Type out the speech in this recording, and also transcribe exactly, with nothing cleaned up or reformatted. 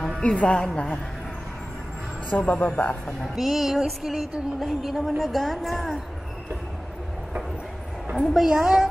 Ivana. So, bababa ako na. B, yung escalator nila hindi naman nagana. Ano ba yan?